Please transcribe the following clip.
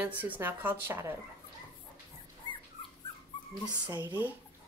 Who's now called Shadow. Miss Sadie.